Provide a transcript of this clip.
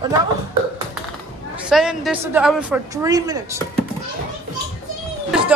And now, setting this in the oven for 3 minutes. The